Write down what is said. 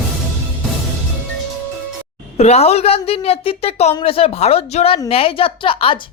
রাহুল গান্ধীর নেতৃত্বে কংগ্রেসের ভারত জোড়া ন্যায় যাত্রা আজ।